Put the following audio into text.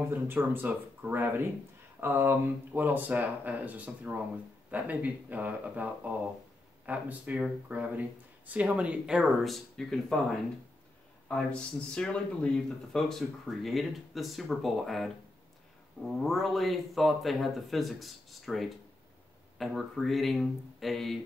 With it in terms of gravity. What else is there something wrong with? That may be about all. Atmosphere, gravity. See how many errors you can find. I sincerely believe that the folks who created the Super Bowl ad really thought they had the physics straight and were creating a